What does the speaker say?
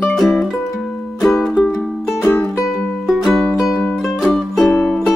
(no speech)